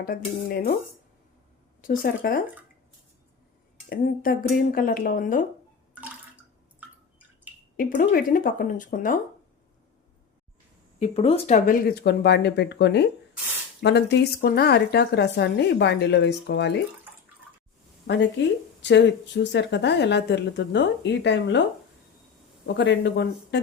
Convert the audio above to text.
దీన్ని నేను చూసారు కదా ఎంత గ్రీన్ కలర్లో ఉందో. ఇప్పుడు వీటిని పక్కన ఉంచుకుందాం. ఇప్పుడు స్టవ్ వెలిగించుకొని బాండి పెట్టుకొని మనం తీసుకున్న అరిటాకు రసాన్ని బాండీలో వేసుకోవాలి. మనకి చూసారు కదా ఎలా తెరులుతుందో. ఈ టైంలో ఒక 2 గుంట.